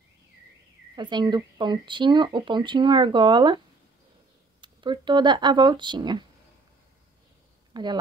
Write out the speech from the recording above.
Fazendo pontinho, o pontinho argola por toda a voltinha. Olha lá.